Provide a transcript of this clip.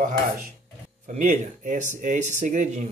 Forragem. Família, é esse segredinho.